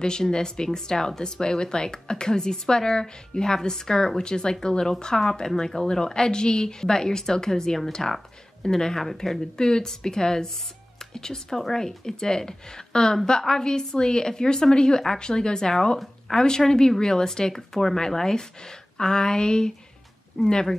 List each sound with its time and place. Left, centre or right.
0.3 s a woman's voice: left; by 9.4 s centre
9.6 s a woman's voice: left